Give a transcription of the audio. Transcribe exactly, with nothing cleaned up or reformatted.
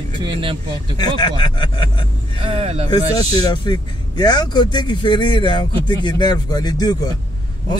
Tu es n'importe quoi, quoi. Ah, la vache. Et ça, c'est l'Afrique. Il y a un côté qui fait rire et un côté qui énerve, quoi. Les deux, quoi. On